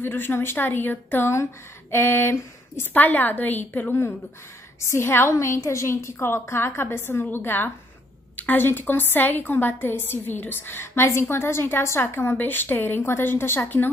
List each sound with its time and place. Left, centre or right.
0.0 s a woman's voice: left
4.7 s a woman's voice: left